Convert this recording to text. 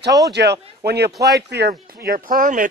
Told you when you applied for your permit.